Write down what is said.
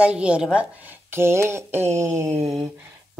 Hierba que es